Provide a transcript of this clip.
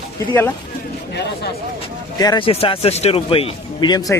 किती गेला? 1366 रुपये, मीडियम साईज.